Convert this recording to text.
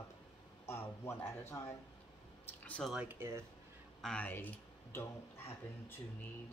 One at a time. So like if I don't happen to need